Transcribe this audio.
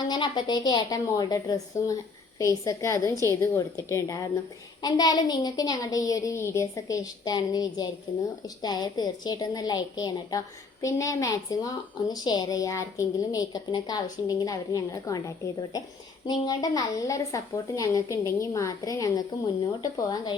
അങ്ങനെ അപ്പോഴത്തേക്ക് ഏട്ടൻ മോളുടെ ഡ്രസ്സും ഫേസൊക്കെ അതും ചെയ്ത് കൊടുത്തിട്ടുണ്ടായിരുന്നു. എന്തായാലും നിങ്ങൾക്ക് ഞങ്ങളുടെ ഈ ഒരു വീഡിയോസൊക്കെ ഇഷ്ടമാണെന്ന് വിചാരിക്കുന്നു. ഇഷ്ടമായാൽ തീർച്ചയായിട്ടും ഒന്ന് ലൈക്ക് ചെയ്യണം കേട്ടോ. പിന്നെ മാക്സിമം ഒന്ന് ഷെയർ ചെയ്യുക. ആർക്കെങ്കിലും മേക്കപ്പിനൊക്കെ ആവശ്യമുണ്ടെങ്കിൽ അവർ ഞങ്ങളെ കോൺടാക്ട് ചെയ്തോട്ടെ. നിങ്ങളുടെ നല്ലൊരു സപ്പോർട്ട് ഞങ്ങൾക്കുണ്ടെങ്കിൽ മാത്രമേ ഞങ്ങൾക്ക് മുന്നോട്ട് പോകാൻ കഴിയൂ.